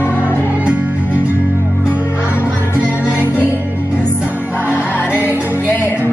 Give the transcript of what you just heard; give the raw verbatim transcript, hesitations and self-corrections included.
I wanna feel the heat with somebody, yeah.